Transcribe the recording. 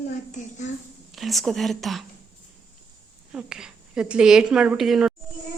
ಕೇಳಿಸ್ಕೋತಾ ಇರುತ್ತಾ? ಓಕೆ, ಇವತ್ತು ಲೇಟ್ ಮಾಡಿಬಿಟ್ಟಿದ್ದೀವಿ ನೋಡಿ.